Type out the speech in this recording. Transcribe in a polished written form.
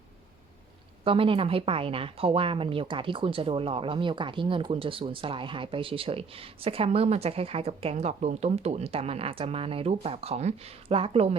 ก็ไม่แนะนำให้ไปนะ เพราะว่ามันมีโอกาสที่คุณจะโดนหลอก แล้วมีโอกาสที่เงินคุณจะสูญสลายหายไปเฉยๆ scammer มันจะคล้ายๆกับแก๊งหลอกลวงต้มตุ๋นแต่มันอาจจะมาในรูปแบบของรักโรแม